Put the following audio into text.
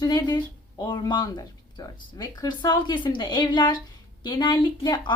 Nedir? Ormandır bitki örtüsü. Ve kırsal kesimde evler genellikle